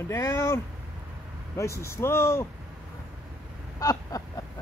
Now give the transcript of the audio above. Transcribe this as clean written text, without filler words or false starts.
Down, nice and slow.